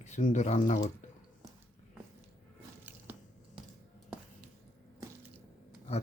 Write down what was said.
সুন্দর রান্না করতো। আর।